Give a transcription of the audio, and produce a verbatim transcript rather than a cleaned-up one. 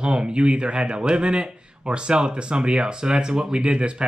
Home. You either had to live in it or sell it to somebody else. So that's what we did this past.